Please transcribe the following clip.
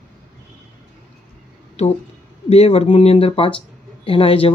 તો 2 વર્ગમૂળની અંદર 5 એના એ જવાબ.